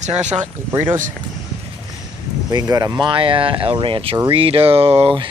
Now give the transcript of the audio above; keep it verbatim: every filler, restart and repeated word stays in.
Restaurant, eat burritos. We can go to Maya, El Rancherito.